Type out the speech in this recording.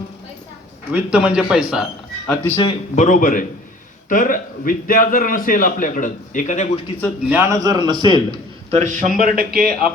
वित्त म्हणजे पैसा. अतिशय बरोबर आहे. तर विद्या जर नसेल आपल्याकडं, एखाद्या गोष्टीचं ज्ञान जर नसेल, तर 100%.